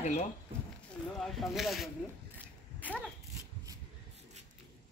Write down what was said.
গেল।